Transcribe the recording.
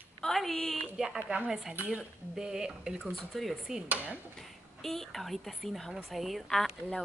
¡Holi! Ya acabamos de salir del consultorio de Silvia. Y ahorita sí nos vamos a ir a la